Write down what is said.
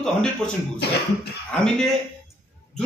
100% भुल छ। हामीले।